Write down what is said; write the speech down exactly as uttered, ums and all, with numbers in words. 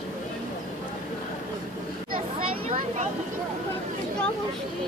Соленый.